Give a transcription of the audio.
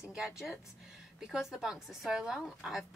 And gadgets. Because the bunks are so long, I've